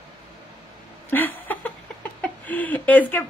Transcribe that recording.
Es que